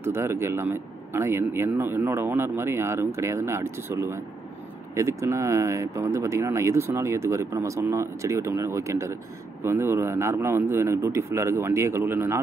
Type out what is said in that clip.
தான் இருக்குது எல்லாமே. ஆனால் என்னோடய ஓனர் மாதிரி யாரும் கிடையாதுன்னு அடித்து சொல்லுவேன். எதுக்குன்னா இப்போ வந்து பார்த்திங்கன்னா நான் எது சொன்னாலும் ஏற்றுக்குவார். இப்போ நம்ம சொன்னோம் செடி வெட்ட முடியாது, ஓகேன்ட்டார். இப்போ வந்து ஒரு நார்மலாக வந்து எனக்கு டியூட்டி ஃபுல்லாக இருக்குது, வண்டியே கழுவலன்னு.